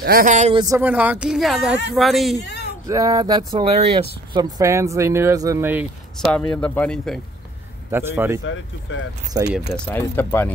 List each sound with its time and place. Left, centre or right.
0.0 s speech: right
0.7 s speech: centre
2.9 s speech: centre
6.5 s speech: centre
7.9 s speech: centre
8.9 s speech: left
9.3 s speech: centre
9.8 s speech: centre